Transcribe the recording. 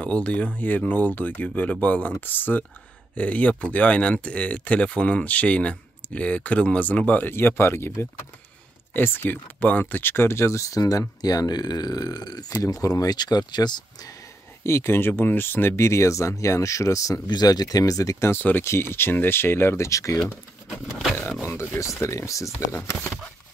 Oluyor. Yerine olduğu gibi böyle bağlantısı yapılıyor. Aynen telefonun şeyini kırılmazını yapar gibi. Eski bantı çıkaracağız üstünden. Yani film korumayı çıkartacağız. İlk önce bunun üstüne bir yazan, yani şurası güzelce temizledikten sonraki içinde şeyler de çıkıyor. Yani onu da göstereyim sizlere.